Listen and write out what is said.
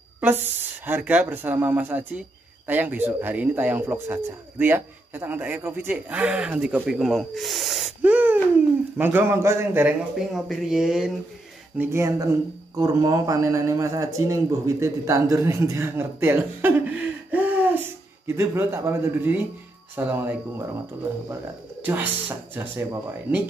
Plus harga bersama Mas Aji tayang besok. Hari ini tayang vlog saja. Gitu ya. Saya tak ngantek kopi, Cik. Ah, nanti kopiku mau. Monggo monggo sing dereng ngopi, ngopi riyin. Niki enten kurma panenane Mas Aji, ning mbuh wite ditandur ning dia ngerti aku. Gitu, Bro, tak pamit undur diri. Assalamualaikum warahmatullahi wabarakatuh. Jos, jos ya pokoknya. Niki.